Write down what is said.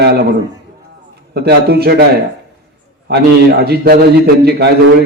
आला म्हणून, तर ते अतुल शेठ आहे आणि अजितदादाजी त्यांची काय जवळ.